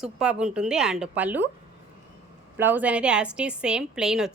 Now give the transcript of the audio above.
Superb ఉంటుంది. And పళ్ళు, blouse అనేది as it is same plain.